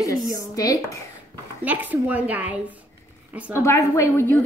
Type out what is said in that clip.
A stick. Next one, guys. Oh, by the way, when you